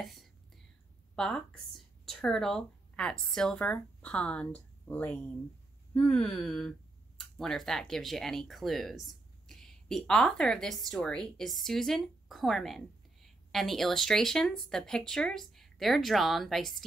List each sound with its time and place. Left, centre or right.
0.0 s whispering: centre
1.1 s speech: centre